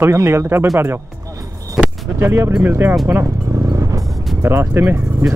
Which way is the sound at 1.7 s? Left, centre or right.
Right.